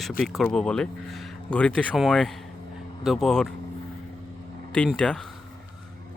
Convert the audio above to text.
Pick করব বলে। ঘড়িতে সময় দুপুর 3টা।